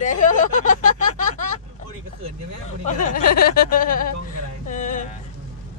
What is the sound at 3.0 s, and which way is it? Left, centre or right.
Speech, left.